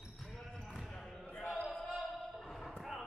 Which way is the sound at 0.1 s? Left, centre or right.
Centre.